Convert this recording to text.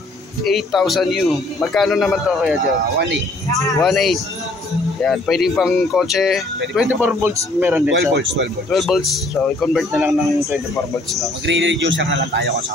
8000U. Magkano naman to kaya dyan? 1.8. 1.8. Yan, pwedeng pang kotse. 24 volts meron din 12 volts, 12 volts. 12 volts. So, i-convert na lang ng 24 volts na. Magre-reducer na lang tayo kung sa